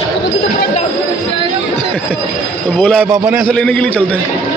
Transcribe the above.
तो बोला है पापा ने ऐसे लेने के लिए, चलते हैं।